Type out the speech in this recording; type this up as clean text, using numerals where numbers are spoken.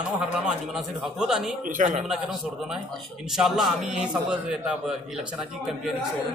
हारलानो अंजुमनाचे राहतोच आणि अंजुमना केन्ना सोडतो नाही. इन्शाल्लाह आमी हे सगळं इलेक्शनाची कॅम्पेनिंग सोडून.